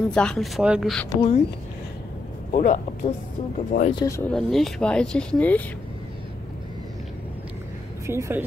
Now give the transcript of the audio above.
Sachen voll gesprüht. Oder ob das so gewollt ist oder nicht, weiß ich nicht. Auf jeden Fall.